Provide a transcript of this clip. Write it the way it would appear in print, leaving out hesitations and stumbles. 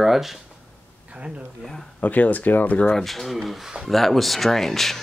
Garage? Kind of, yeah. Okay, let's get out of the garage. Ooh. That was strange.